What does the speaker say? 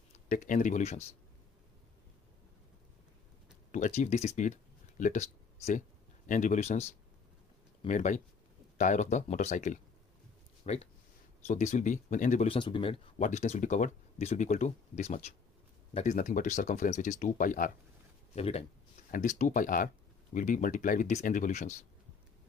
Take n revolutions. To achieve this speed, let us say n revolutions made by tire of the motorcycle, right? So this will be, when n revolutions will be made, what distance will be covered? This will be equal to this much. That is nothing but its circumference, which is 2 pi r every time. And this 2 pi r will be multiplied with this n revolutions.